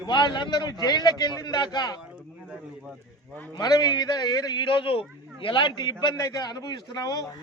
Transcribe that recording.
వాళ్ళందరూ జైళ్ళకి వెళ్ళిన దాకా మనం ఈరోజు ఎలాంటి ఇబ్బంది అయితే అనుభవిస్తున్నామో.